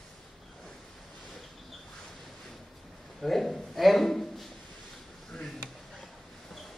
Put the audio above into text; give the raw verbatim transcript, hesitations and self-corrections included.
Okay, and.